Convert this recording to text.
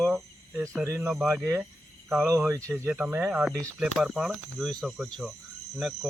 એ શરીરનો ભાગ એ કાળો હોય છે, જે તમે આ ડિસ્પ્લે પર પણ જોઈ શકો છો. અને.